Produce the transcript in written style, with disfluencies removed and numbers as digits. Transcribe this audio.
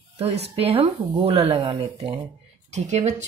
तो इस पे हम गोला लगा लेते हैं। ठीक है बच्चों।